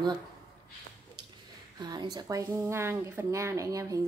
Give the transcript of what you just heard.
Ngược. Em sẽ quay ngang cái phần ngang này anh em hình.